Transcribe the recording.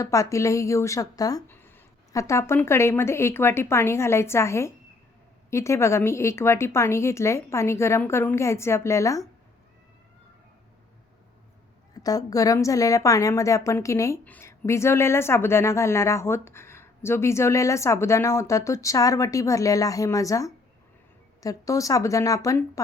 पातेलंही घेऊ शकता. आता आपण कढईमध्ये 1 वाटी पाणी घालायचं आहे. इथे बघा, मी 1 वाटी पाणी घेतलं आहे. पाणी गरम करून घ्यायचं आहे आपल्याला. आता गरम झालेल्या पाण्यामध्ये आपण की नाही भिजवलेला साबुदाणा घालणार आहोत. जो भिजवलेला साबुदाणा होता तो 4 वाटी भरलेला आहे माझा. तर तो साबुदाणा आपण